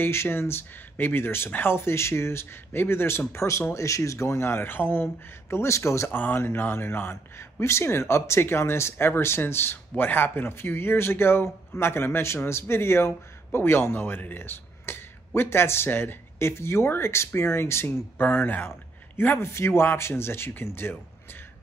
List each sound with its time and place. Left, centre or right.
0.0 s speech: left
4.5 s speech: left
6.1 s speech: left